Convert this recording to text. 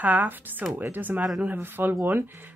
Halved, so it doesn't matter, I don't have a full one.